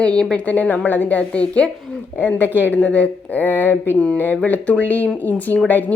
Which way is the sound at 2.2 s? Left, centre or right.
Left.